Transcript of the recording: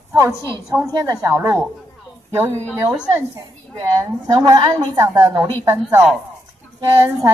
臭气冲天的小路。由于刘胜全议员、陈文安里长的努力奔走，今天才。